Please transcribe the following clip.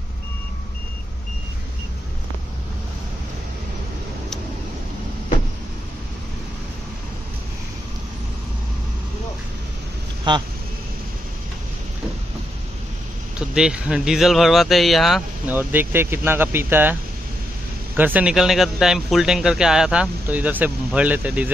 हाँ, तो डीजल भरवाते हैं यहाँ और देखते हैं कितना का पीता है। घर से निकलने का time full tank करके आया था, तो इधर से भर लेते हैं डीजल।